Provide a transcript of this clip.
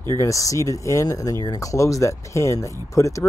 You're going to seat it in, and then you're going to close that pin that you put it through.